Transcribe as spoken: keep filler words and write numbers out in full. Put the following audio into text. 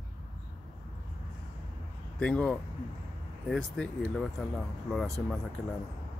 Tengo este y luego está la floración más aquel lado.